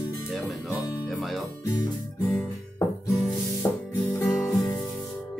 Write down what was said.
Ré menor, Ré maior.